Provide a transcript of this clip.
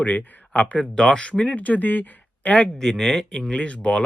করে আপনি 10 মিনিট যদি একদিনে ইংলিশ বলা।